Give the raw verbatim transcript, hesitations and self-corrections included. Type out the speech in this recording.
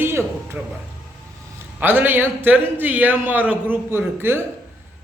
குற்றவாளி. அதுலேயும் தெரிஞ்சு ஏமாறுற குரூப் இருக்குது.